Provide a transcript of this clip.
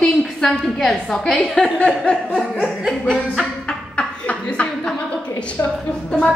Think something else, ok? Che tu pensi? Io sei un tomato ketchup. Tomato.